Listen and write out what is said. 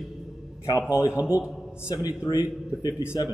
Cal Poly Humboldt 73-57.